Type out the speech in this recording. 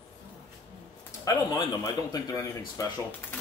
I don't mind them. I don't think they're anything special.